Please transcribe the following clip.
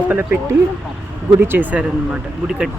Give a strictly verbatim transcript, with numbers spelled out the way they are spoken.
లోపల పెట్టి గుడి చేశారనమాట. గుడి కట్టి.